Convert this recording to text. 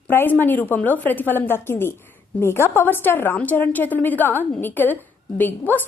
Prize money రూపంలో ప్రతిఫలం దక్కింది. Mega power star Ram Charan చేతుల మీదుగా నిఖిల్ బిగ్ బాస్.